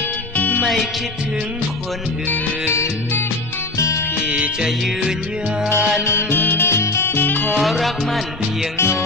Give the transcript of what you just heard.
ไม่คิดถึงคนอื่น พี่จะยืนยัน ขอรักมั่นเพียงน้